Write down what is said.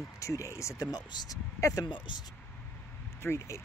2 days at the most. At the most. 3 days.